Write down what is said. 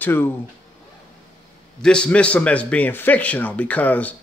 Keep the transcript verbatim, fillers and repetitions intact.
to dismiss them as being fictional, because